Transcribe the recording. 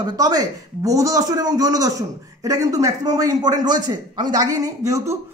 তবে বৌদ্ধ দর্শন এবং জৈন দর্শন এটা কিন্তু ম্যাক্সিমাম ইম্পর্টেন্ট রয়েছে, আমি দাগিয়ে নিই যেহেতু।